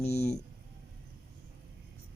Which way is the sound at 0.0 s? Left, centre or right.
Left.